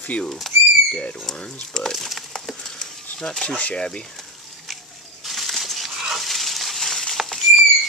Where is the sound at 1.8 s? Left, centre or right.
Centre.